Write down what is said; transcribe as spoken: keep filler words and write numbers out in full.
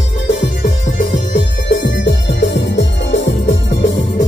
(no speech)